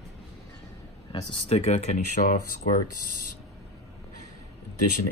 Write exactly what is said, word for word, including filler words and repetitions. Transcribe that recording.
That's a sticker, Kenny Scharf, Squirts, Edition.